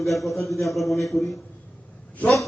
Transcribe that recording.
কথা যদি আমরা মনে করি, সব।